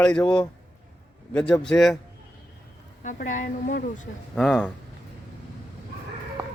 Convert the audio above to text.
જવો, ગજબ છે. આપણે આ એનું મોઢું છે. હા.